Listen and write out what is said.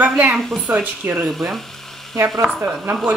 Добавляем кусочки рыбы. Я просто на более